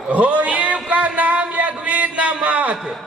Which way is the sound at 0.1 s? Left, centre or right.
Right.